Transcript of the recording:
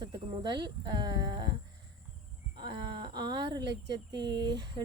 வருஷத்துக்கு முதல் 6 லட்சத்தி.